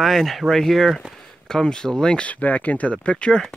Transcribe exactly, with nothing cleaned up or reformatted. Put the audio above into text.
Right here comes the lynx back into the picture.